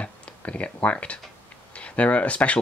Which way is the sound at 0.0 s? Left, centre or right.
Left.